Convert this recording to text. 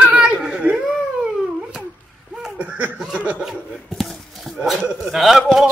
Bravo.